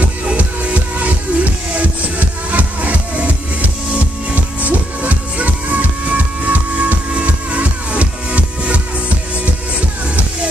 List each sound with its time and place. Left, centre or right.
0.9 s music: right